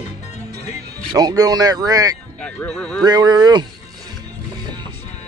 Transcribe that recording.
Don't go in that wreck. All right, real, real, real. Real, real, real.